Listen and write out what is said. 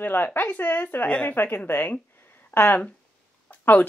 We're like racist about every fucking thing. Oh,